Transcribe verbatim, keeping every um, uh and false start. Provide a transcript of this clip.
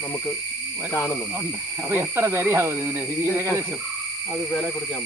നമുക്ക് കാണുന്നുണ്ട്. ഉണ്ട്. അപ്പോൾ എത്ര വിലയാവും ഇതിന് ഇത് ഏകദേശം? അത് വില കുറിച്ച് ഞാൻ.